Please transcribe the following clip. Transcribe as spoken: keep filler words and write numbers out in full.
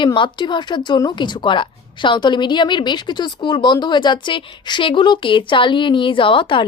মাতৃভাষার জন্য কিছু করা। সাঁওতালি মিডিয়ামের বেশ কিছু স্কুল বন্ধ হয়ে যাচ্ছে, সেগুলোকে চালিয়ে নিয়ে যাওয়া তার।